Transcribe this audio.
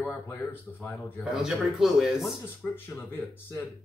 Are, players, the final Jeopardy. Final Jeopardy clue is... One description of it said